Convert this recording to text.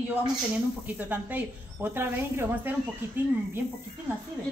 Y yo vamos teniendo un poquito de tantello. Otra vez, Ingrid, vamos a hacer un poquitín, bien poquitín así, ¿ve?